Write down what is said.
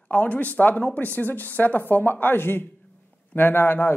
Onde o Estado não precisa, de certa forma, agir, né, na